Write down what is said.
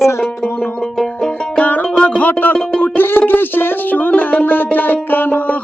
Phone. কারবা ঘটক উঠি গেছে, শোনা না যায় কান।